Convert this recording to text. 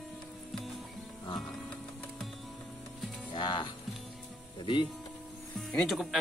Nah. Ya. Jadi ini cukup.